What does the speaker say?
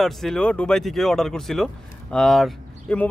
আসছিল, দুবাই থেকে অর্ডার করছিল। আর এই।